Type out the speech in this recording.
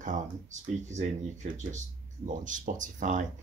Speakers in, you could just launch Spotify.